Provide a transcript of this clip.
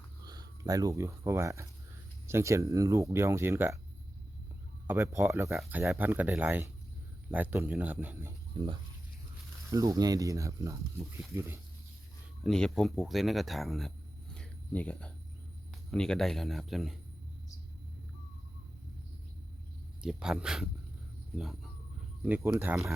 หลายลูกอยู่ เพราะว่าอย่างเช่นลูกเดียวจั่งซี้ก็เอาไปเพาะแล้วก็ขยายพันธุ์ก็ได้หลายหลายต้นอยู่นะครับ นี่เห็นบ่ มันลูกใหญ่ดีนะครับพี่น้อง บักพริกอยู่นี่ อันนี้ผมปลูกใส่ในกระถางนะครับ อันนี้ก็ได้แล้วนะครับ จำนี่ เก็บพันธุ์ พี่น้อง นี่คนถามหา